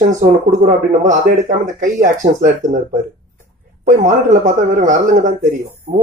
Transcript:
ஒன்று கொடுக்குறோம் அப்படின்னும் போது அதை எடுக்காம இந்த கை ஆக்ஷன்ஸ்லாம் எடுத்துன்னு இருப்பாரு. போய் மானிட்டர்ல பார்த்தா வெறும் விரலுங்க தான் தெரியும்.